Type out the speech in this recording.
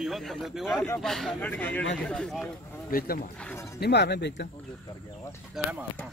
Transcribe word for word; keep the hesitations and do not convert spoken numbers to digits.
बेचता मार नहीं मारना बेचता।